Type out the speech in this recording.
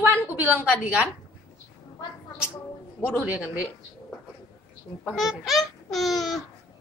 Wan, ku bilang tadi kan. Bodoh dia kan, Dek. Sumpah deh.